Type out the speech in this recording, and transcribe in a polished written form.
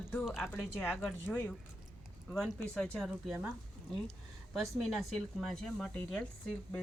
બધું આપણે જે આગળ જોયું વન પીસ 1000 રૂપિયામાં, એ પશ્મિના સિલ્કમાં છે, મટીરિયલ સિલ્ક.